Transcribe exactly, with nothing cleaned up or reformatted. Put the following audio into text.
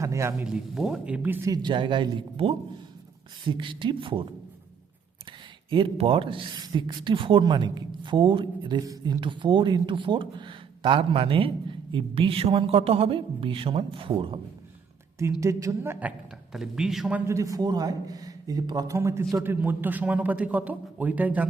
এখানে আমি লিখব এবিসির জায়গায় লিখব সিক্সটি ফোর। এরপর সিক্সটি ফোর মানে কি? Four into four into four, তার মানে এই বি সমান কত হবে? বি সমান ফোর হবে। তিনটের জন্য একটা, তাহলে বি সমান যদি ফোর হয়, এই যে প্রথম তৃতীয়টির মধ্য সমানুপাতিক কত, ওইটাই জান।